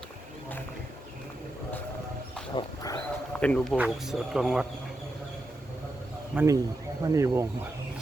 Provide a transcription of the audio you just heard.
ก็ เป็นอุโบสถของวัด มณีวงศ์